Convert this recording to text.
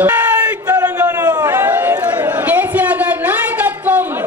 కేసీఆర్ గారి నాయకత్వం.